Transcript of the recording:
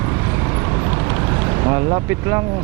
Malapit lang.